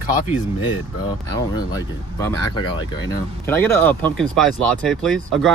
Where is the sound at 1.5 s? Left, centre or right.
Centre.